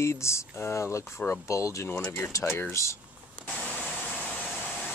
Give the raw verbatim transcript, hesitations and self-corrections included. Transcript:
Uh, look for a bulge in one of your tires.